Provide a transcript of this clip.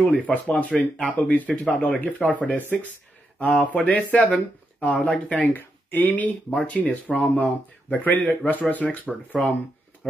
Truly for sponsoring Applebee's $55 gift card for day 6. For day 7, I'd like to thank Amy Martinez from the Credit Restoration Expert from